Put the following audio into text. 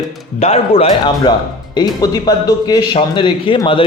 দ্বারগোড়ায় আমরা, এই প্রতিপাদ্যকে সামনে রেখে।